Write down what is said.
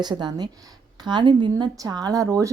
చేసేదాన్ని. కానీ నిన్న చాలా రోజులు.